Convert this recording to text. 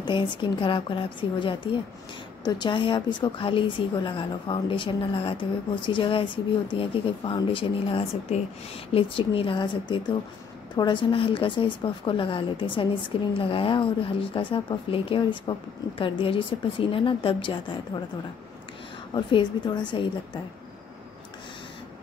हैं, स्किन ख़राब ख़राब सी हो जाती है। तो चाहे आप इसको खाली इसी को लगा लो, फाउंडेशन ना लगाते हुए। बहुत सी जगह ऐसी भी होती है कि कहीं फाउंडेशन नहीं लगा सकते, लिपस्टिक नहीं लगा सकते, तो थोड़ा सा ना हल्का सा इस पफ को लगा लेते हैं। सनस्क्रीन लगाया और हल्का सा पफ लेके और इस पफ कर दिया, जिससे पसीना ना दब जाता है थोड़ा थोड़ा और फेस भी थोड़ा सही लगता है।